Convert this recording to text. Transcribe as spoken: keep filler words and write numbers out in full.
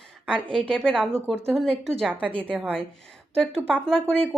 আর এই টাইপের আলু করতে হলে একটু জাতা দিতে হয়, তো একটু পাতলা করে।